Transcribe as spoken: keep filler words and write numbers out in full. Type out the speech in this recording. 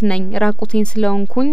ነኝ፣ ራቁቴን ስለሆንኩኝ።